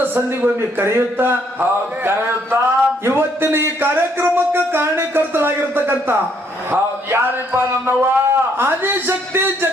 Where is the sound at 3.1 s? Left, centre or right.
Right.